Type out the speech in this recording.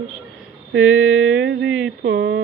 এরই।